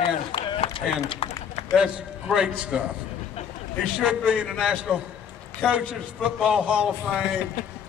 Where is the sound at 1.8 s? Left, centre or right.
Centre.